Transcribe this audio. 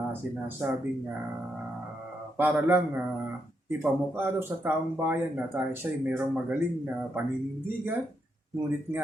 Sinasabing para lang ipamukha daw sa taong bayan na tayo siya'y mayroong magaling na paninindigan, ngunit nga.